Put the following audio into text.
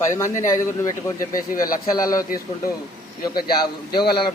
10 మందిని 5గురిని పెట్టుకొని చెప్పేసి లక్షలలో తీసుకుంటూ ఈ యొక్క ఉద్యోగాలలో.